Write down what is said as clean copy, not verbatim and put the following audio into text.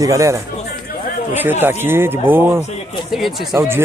E galera, você tá aqui de boa. Tá o Diego.